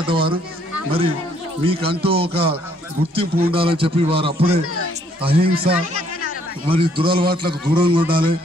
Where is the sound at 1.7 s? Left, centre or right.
Centre.